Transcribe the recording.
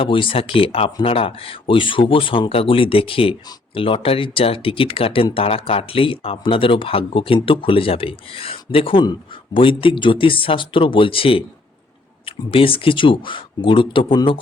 বৈশাখে আপনারা ওই শুভ সংখ্যাগুলি দেখে লটারির যারা টিকিট কাটেন তারা কাটলেই আপনাদেরও ভাগ্য কিন্তু খুলে যাবে। দেখুন, বৈদিক জ্যোতিষশাস্ত্র বলছে বেশ কিছু গুরুত্বপূর্ণ।